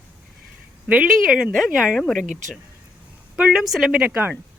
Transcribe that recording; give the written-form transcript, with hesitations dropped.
வெள்ளி எழுந்த வியாழம் உறங்கிற்று. புள்ளும் சிலம்பினகான்.